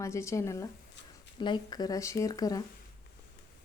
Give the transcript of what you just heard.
माझ्या चॅनलला लाईक करा, शेअर करा.